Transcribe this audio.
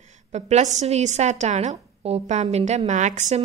അപ്പോൾ plus VSAT ആണ് ഓപ്പാമ്പിന്റെ maximum.